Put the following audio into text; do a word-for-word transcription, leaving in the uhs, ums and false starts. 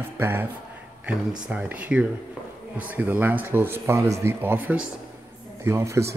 Bath, and inside here, you'll see the last little spot is the office. The office.